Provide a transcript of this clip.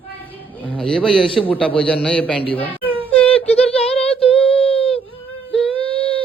हाँ, ये भाई ऐसे बूटा पैजान ना ये पॅन्टी. किधर जा रहा है तू?